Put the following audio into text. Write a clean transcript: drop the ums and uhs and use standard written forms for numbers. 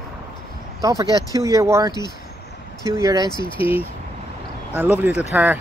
Don't forget, 2-year warranty, 2-year NCT, and a lovely little car.